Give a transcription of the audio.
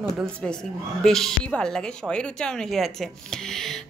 Noodles বেশি বেশি ভাল লাগে, শয়ের উচ্চারণ এসে যাচ্ছে।